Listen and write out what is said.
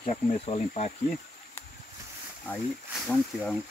Já começou a limpar aqui. Aí vamos tirar um.